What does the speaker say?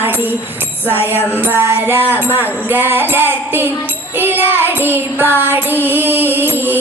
സ്വയംവര മംഗലത്തിൻ ഇലടി പാടി.